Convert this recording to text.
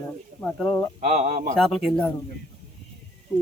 మా పిల్లలు చేపలకి వెళ్ళారు.